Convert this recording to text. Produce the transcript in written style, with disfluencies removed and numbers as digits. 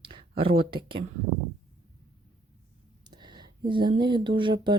Ротики. І за них дуже.